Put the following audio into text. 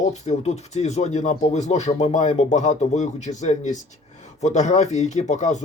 Обстріл. Тут в цій зоні нам повезло, що ми маємо багато велику чисельність фотографій, які показують.